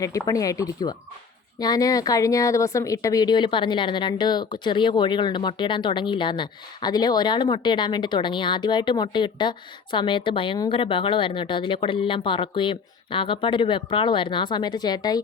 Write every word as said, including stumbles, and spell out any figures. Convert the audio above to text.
ഇരട്ടിപ്പണിയായിട്ടിരിക്കുക. ഞാൻ കഴിഞ്ഞ ദിവസം ഇട്ട വീഡിയോയിൽ പറഞ്ഞില്ലായിരുന്നു, രണ്ട് ചെറിയ കോഴികളുണ്ട് മുട്ടയിടാൻ തുടങ്ങിയില്ല എന്ന്. അതിൽ ഒരാൾ മുട്ടയിടാൻ വേണ്ടി തുടങ്ങി. ആദ്യമായിട്ട് മുട്ടയിട്ട സമയത്ത് ഭയങ്കര ബഹളമായിരുന്നു കേട്ടോ. അതിലെ കൂടെ എല്ലാം പറക്കുകയും ആകപ്പാടൊരു വെപ്രാളമായിരുന്നു. ആ സമയത്ത് ചേട്ടായി.